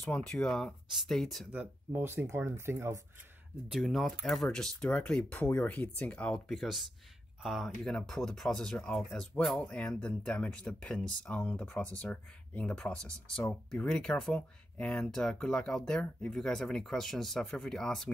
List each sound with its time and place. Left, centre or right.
0.2 s speech: centre
1.9 s speech: right
3.6 s speech: centre
4.7 s speech: left
6.5 s speech: centre
9.7 s speech: left
15.0 s speech: centre